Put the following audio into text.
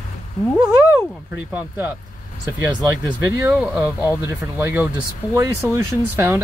Woohoo! I'm pretty pumped up. So if you guys like this video of all the different Lego display solutions found